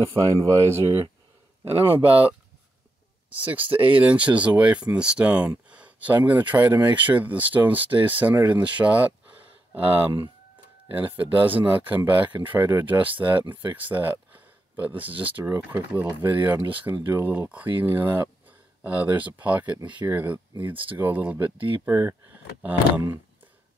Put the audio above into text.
Magnifying visor, and I'm about 6 to 8 inches away from the stone. So I'm going to try to make sure that the stone stays centered in the shot. And if it doesn't, I'll come back and try to adjust that and fix that. But this is just a real quick little video. I'm just going to do a little cleaning up. There's a pocket in here that needs to go a little bit deeper.